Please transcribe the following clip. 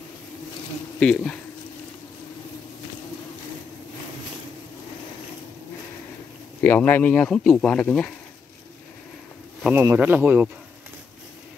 Tỉa nhá. Thì ống này mình không chủ quan được nhá. Thông ống rất là hồi hộp.